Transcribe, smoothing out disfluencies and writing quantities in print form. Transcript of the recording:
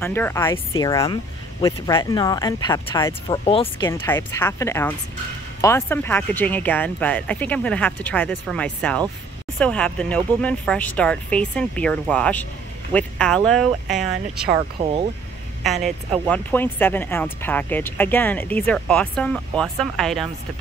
Under Eye Serum with retinol and peptides for all skin types, half an ounce. Awesome packaging again, but I think I'm gonna have to try this for myself. I also have the Nobleman Fresh Start Face and Beard Wash with aloe and charcoal, and it's a 1.7 ounce package. Again, these are awesome, awesome items to